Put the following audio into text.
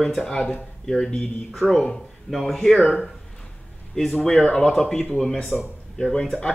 Going to add your DD Crow. Now here is where a lot of people will mess up. You're going to